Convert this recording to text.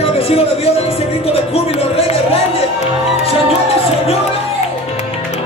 Agradecido de Dios, ese grito de júbilo, Rey de Reyes, Señor de Señores.